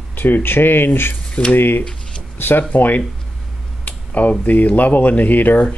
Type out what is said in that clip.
To change the set point of the level in the heater,